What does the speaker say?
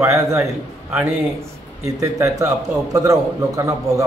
Via जाईल आणि इथे त्याचा उपद्रव लोकांना भोगावा.